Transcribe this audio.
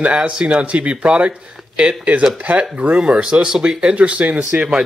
An As Seen on TV product. It is a pet groomer. So this will be interesting to see if my